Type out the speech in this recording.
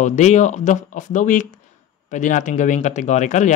So, day of the week, pwede natin gawing categorical.